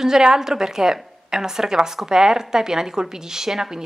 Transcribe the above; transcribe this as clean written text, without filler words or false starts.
Aggiungere altro perché è una storia che va scoperta, è piena di colpi di scena, quindi.